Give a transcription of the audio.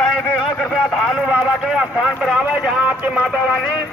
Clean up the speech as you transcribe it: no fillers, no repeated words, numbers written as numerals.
भी हो कृपया भालू बाबा के स्थान पर आवे, जहां आपकी माता रानी।